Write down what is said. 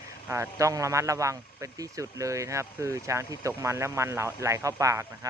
ต้องระมัดระวังเป็นที่สุดเลยนะครับ คือช้างที่ตกมันแล้วมันไหลเข้าปากนะครับ